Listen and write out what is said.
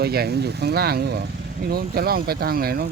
ตัวใหญ่มันอยู่ข้างล่างหรือเปล่าไม่รู้มันจะล่องไปทางไหนเนาะ。